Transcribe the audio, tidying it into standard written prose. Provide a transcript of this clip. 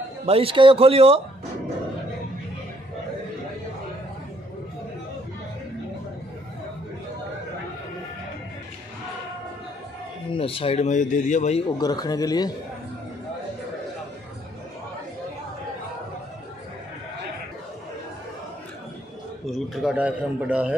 भाई इसका ये खोलियो। साइड में ये दे दिया भाई उग रखने के लिए। रूटर का डायफ्राम पड़ा है।